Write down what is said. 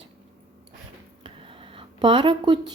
Пара кутів.